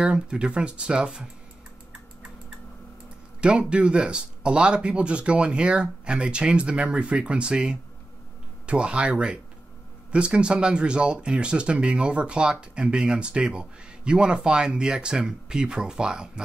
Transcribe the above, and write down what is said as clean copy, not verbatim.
Through different stuff. Don't do this. A lot of people just go in here and they change the memory frequency to a high rate. This can sometimes result in your system being overclocked and being unstable. You want to find the XMP profile.